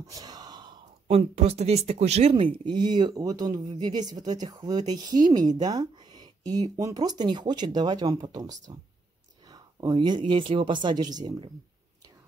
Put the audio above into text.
Он просто весь такой жирный, и вот он весь вот в этой химии, да, и он просто не хочет давать вам потомство, если его посадишь в землю.